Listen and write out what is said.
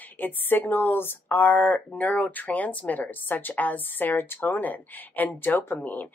It signals our neurotransmitters such as serotonin and dopamine.